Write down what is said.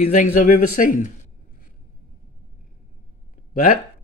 Things I've ever seen. But